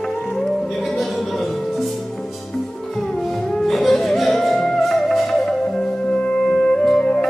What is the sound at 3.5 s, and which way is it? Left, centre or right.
Music, centre.